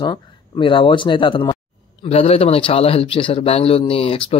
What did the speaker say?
మీరు ఆ వాచ్ని అయితే అతను బ్రదర్ అయితే మనకి చాలా హెల్ప్ చేశారు బెంగళూరుని ఎక్స్ప్లోర్.